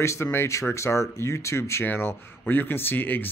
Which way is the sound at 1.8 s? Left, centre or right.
Left.